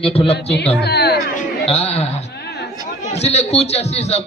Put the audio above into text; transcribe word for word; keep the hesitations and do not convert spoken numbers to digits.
Nyoto la mtunga. Ah, zile kucha si za.